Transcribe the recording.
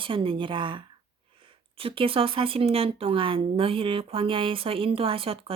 하셨느니라. 주께서 40년 동안 너희를 광야에서 인도하셨거니와.